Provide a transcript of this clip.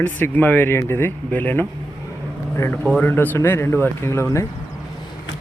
Sigma variant ఇది Baleno. రెండు power Windows ఉన్నాయి, రెండు వర్కింగ్లో ఉన్నాయి.